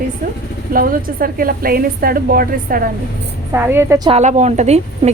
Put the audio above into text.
Blouse వచ్చేసరికి ఇలా plain ఇస్తాడు, బార్డర్ ఇస్తాడండి. శారీ అయితే చాలా బాగుంటుంది. మీకు.